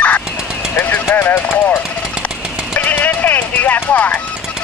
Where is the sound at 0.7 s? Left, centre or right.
Left.